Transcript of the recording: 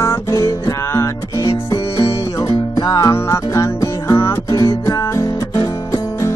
Kidrat, iksiyo lang akan di hakidrat.